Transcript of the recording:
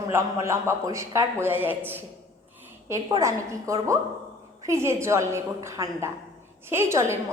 লম্বা লম্বা পরিষ্কার বোঝা যাচ্ছে। এরপর আমি কি করব, ফ্রিজের জল নেব ঠান্ডা, সেই জলের।